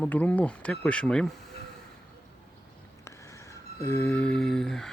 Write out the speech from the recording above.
Durum bu. Tek başımayım.